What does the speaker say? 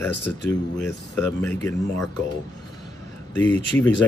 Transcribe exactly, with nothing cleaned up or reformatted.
Has to do with uh, Meghan Markle. The chief executive.